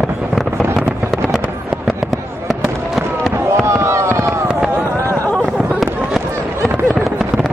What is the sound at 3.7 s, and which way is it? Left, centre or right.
Fireworks, right.